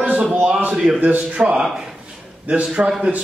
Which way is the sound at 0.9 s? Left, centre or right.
Right.